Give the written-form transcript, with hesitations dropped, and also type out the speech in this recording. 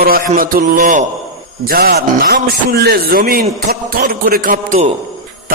রহমতুল্লাহ, যার নাম শুনলে জমিন থরথর করে কাঁপত।